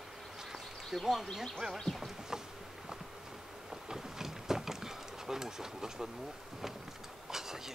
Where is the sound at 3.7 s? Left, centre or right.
Centre.